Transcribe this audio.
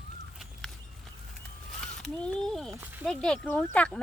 นี่เด็กๆรู้จักไหม